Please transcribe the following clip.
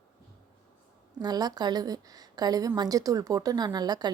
நல்லா கழுவி கழுவி மஞ்சத்தூள் போட்டு நான் நல்லா.